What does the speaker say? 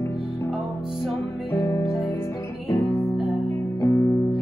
Old sawmill plays beneath that.